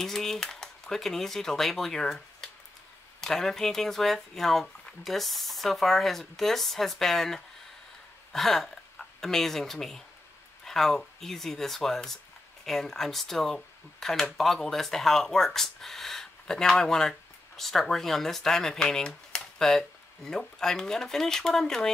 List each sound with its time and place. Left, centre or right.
0.0 s speech: centre